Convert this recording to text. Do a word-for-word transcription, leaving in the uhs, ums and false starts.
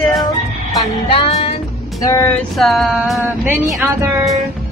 Pandan, there's uh, many other.